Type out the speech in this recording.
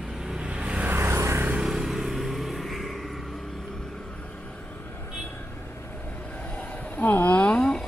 Aww.